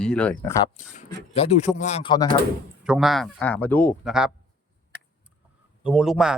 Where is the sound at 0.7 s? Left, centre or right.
Left.